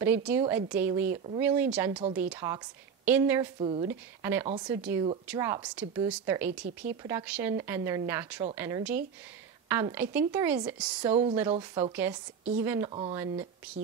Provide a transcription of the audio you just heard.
But I do a daily, really gentle detox in their food, and I also do drops to boost their ATP production and their natural energy. I think there is so little focus even on